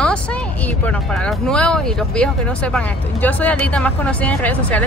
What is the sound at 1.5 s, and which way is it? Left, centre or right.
Speech, centre.